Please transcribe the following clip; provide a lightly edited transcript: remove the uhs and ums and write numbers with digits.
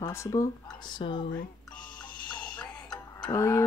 Possible. So, volume.